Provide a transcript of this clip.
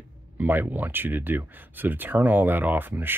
might want you to do. So to turn all that off, I'm going to